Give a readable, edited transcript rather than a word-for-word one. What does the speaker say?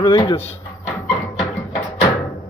Everything just.